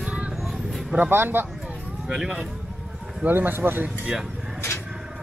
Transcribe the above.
Berapaan, Pak? 25, Om. 25 seperti. Iya.